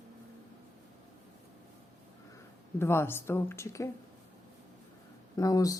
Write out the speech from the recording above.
Два стовпчики на.